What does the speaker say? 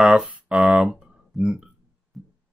Have.